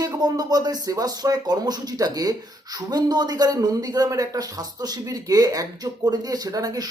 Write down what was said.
বন্দ্যোপাধ্যায় সেবাশ্রয় কর্মসূচিটাকে শুভেন্দু অধিকারী নন্দীগ্রামের একটা স্বাস্থ্য শিবিরকে একযোগ করে দিয়ে সেটা নাকি